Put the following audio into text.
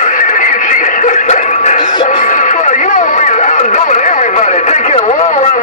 You cheat. You always outdoing everybody. Take care. Roll.